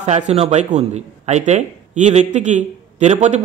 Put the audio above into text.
Fascino bike ఉంది. అయితే ఈ వ్యక్తికి తిరుపతి